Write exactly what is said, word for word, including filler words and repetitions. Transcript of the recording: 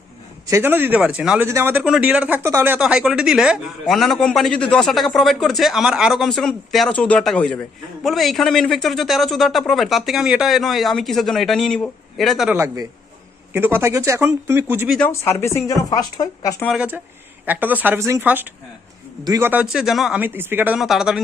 সেই জন্য দিতে পারছি। নাহলে যদি আমাদের কোনো ডিলার থাকতো, তাহলে এত হাই কোয়ালিটি দিলে অন্যান্য কোম্পানি যদি দশ হাজার টাকা প্রোভাইড করছে, আমার আরও কমসে কম তেরো চৌদ্দ হাজার টাকা হয়ে যাবে। বলবে এইখানে ম্যানুফ্যাকচার হচ্ছে তেরো চৌদ্দ হাজার টাকা প্রোভাইড, তার থেকে আমি এটা নয়, আমি কিসের জন্য এটা নিয়ে নিব, এটাই তারও লাগবে। কিন্তু কথা কি হচ্ছে, এখন তুমি কুচবি যাও, সার্ভিসিং যেন ফাস্ট হয় কাস্টমার কাছে। একটা তো সার্ভিসিং ফাস্ট, দুই কথা হচ্ছে যেন আমি স্পিকারটা যেন তাড়াতাড়ি।